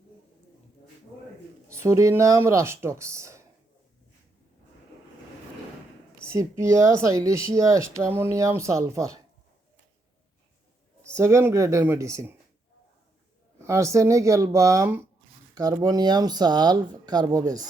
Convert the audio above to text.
Psorinum, Rhus tox, Sepia, Silicea, Stramonium, sulphur. Second গ্রেডের medicine. Arsenic album, Carboneum sulph, Carbo veg.